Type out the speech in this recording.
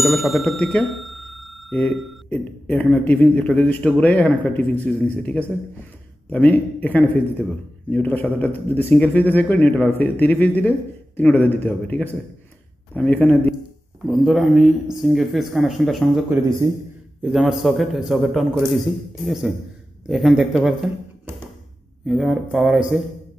নিউট্রালের সাথেটার থেকে এখানে টিপিং একটা রেজিস্টার ঘুরে এখানে একটা টিপিং সুইচ নিছে, ঠিক আছে। তো আমি এখানে ফেজ দিতে পারবো নিউট্রালের সাথেটা যদি সিঙ্গেল ফেজ দিয়ে চেক করি নিউট্রাল, আর থ্রি ফেজ দিলে তিনটাতে দিতে হবে, ঠিক আছে। আমি এখানে বন্ধুরা আমি সিঙ্গেল ফেজ কানেকশনটা সংযোগ করে দিছি। এই যে আমার সকেট, এই সকেটটা অন করে দিছি, ঠিক আছে। তো এখানে দেখতে পাচ্ছেন এই যে আমার পাওয়ার আছে।